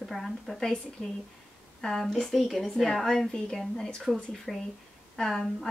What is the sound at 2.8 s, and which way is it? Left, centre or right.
A woman's voice, centre.